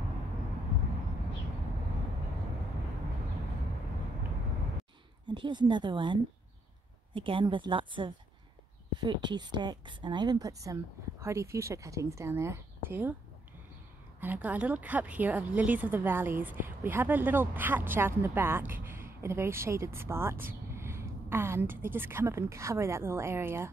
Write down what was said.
And here's another one, again with lots of fruit tree sticks, and I even put some hardy fuchsia cuttings down there too. And I've got a little cup here of lilies of the valleys. We have a little patch out in the back in a very shaded spot, and they just come up and cover that little area.